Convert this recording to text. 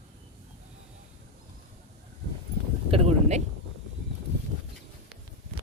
ఇక్కడ కూడా ఉన్నాయి.